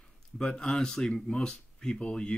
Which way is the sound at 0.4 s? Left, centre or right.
Centre.